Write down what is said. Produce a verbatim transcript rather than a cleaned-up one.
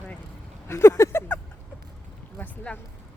Ang taxi. Bus lang.